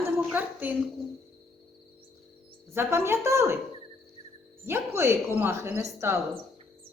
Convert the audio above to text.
Картинку. Запам'ятали? Якої комахи не стало?